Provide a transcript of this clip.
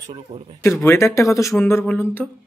শুরু করবে। ওয়েদারটা কত সুন্দর বলুন তো।